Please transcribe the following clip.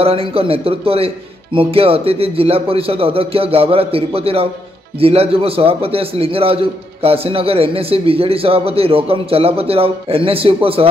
ରାଣୀଙ୍କ ନେତୃତ୍ୱରେ ମୁଖ୍ୟ ଅତିଥି ଜିଲ୍ଲା ପରିଷଦ ଅଧ୍ୟକ୍ଷ ଗାବରା ତିରୁପତି ରାଓ, ଜିଲ୍ଲା ଯୁବ ସଭାପତି S Lingaraju, Kashinagar NAC BJD ସଭାପତି ରୋକମ ଚଲାପତି ରାଓ, ଏନ୍ଏସି ଉପ।